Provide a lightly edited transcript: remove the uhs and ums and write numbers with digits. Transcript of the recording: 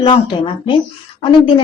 Long time, আপনি অনেক দিন।